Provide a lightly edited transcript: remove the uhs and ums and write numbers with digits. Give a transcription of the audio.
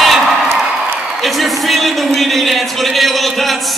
If you're feeling the We Day Dance, go to AOL.ca.